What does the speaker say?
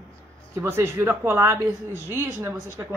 Que vocês viram a collab esses dias, né? Vocês que